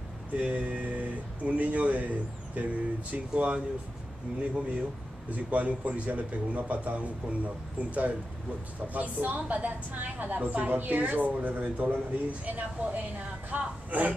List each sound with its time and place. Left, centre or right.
0.4 s a woman's voice: right